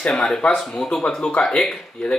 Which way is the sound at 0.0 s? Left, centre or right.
Centre.